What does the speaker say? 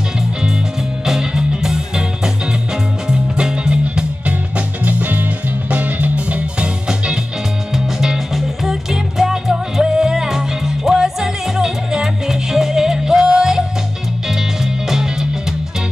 Looking back on when I was a little nappy-headed boy.